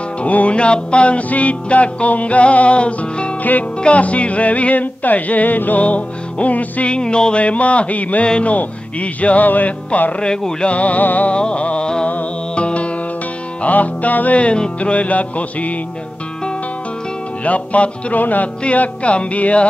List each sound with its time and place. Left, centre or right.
0.2 s music: left
7.0 s music: left
7.4 s music: left
10.2 s music: centre
10.7 s music: left
11.3 s music: left
13.6 s music: left
14.4 s music: left
17.5 s music: left
18.6 s music: left